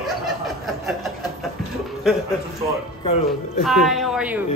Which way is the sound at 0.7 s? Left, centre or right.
Centre.